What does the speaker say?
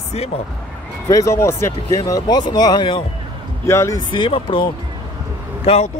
Cima, ó. Fez uma mocinha pequena, moça no arranhão. E ali em cima, pronto. Carro.